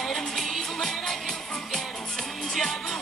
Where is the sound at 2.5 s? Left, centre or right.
Centre.